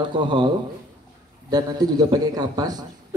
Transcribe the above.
Alkohol dan nanti juga pakai kapas.